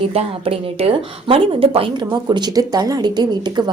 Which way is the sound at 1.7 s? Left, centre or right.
Right.